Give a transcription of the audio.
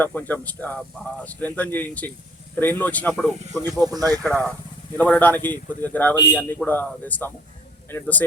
కొంచెం స్ట్రెంగ్తన్ చేయించి క్రెయిన్లో వచ్చినప్పుడు కుంగిపోకుండా ఇక్కడ నిలబడడానికి కొద్దిగా గ్రావెల్ అన్నీ కూడా వేస్తాము. And at the same